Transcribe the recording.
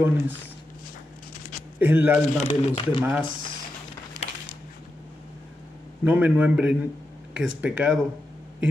En el alma de los demás. No me nombren que es pecado.